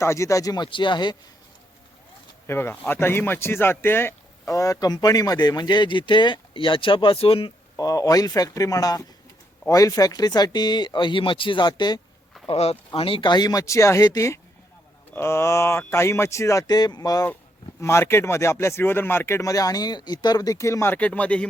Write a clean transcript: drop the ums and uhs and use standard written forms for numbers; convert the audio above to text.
ताजी ताजी मच्छी आहे. हे बघा, आता ही मच्छी जाते कंपनीमध्ये, म्हणजे जिथे याच्यापासून ऑइल फॅक्टरी म्हणा, ऑइल फॅक्टरीसाठी ही मच्छी जाते. आणि काही मच्छी आहे ती काही मच्छी जाते मार्केटमध्ये, आपल्या श्रीवर्धन मार्केटमध्ये आणि इतर देखील मार्केटमध्ये ही.